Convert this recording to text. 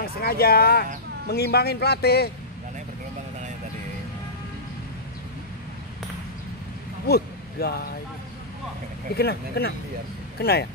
Sengaja mengimbangin pelatih. Tangannya bergelombang tangannya tadi. Wuh, guys. Ini kena ya?